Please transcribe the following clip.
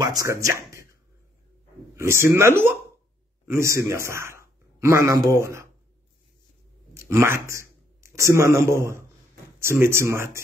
Atsika jiaby. Misy ny naloha, misy ny afara. Manam-bola, maty. Tsy manam-bola, tsy mety maty.